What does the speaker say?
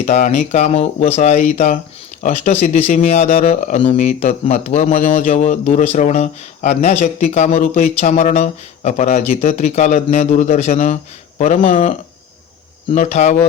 आणि काम वसायिता अष्टसिद्धिसी मी आधार अनुमित मत्व मनोजव दूरश्रवण आज्ञाशक्ती कामरूप इच्छा मरण अपराजित त्रिकालज्ञ दूरदर्शन परम नठाव.